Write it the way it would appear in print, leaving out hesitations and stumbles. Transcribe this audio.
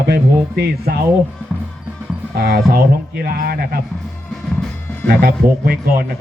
ไปผูกที่เสา ธงกีฬานะครับ ผูกไว้ก่อนนะ